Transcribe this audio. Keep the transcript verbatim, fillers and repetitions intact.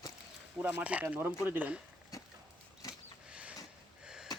পুরা মাটিটা নরম করে দিলেন।